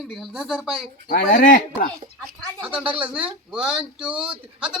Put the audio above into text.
धर धर पाय. अरे. हाताने टाकलंस ना? 1 2 हाताने.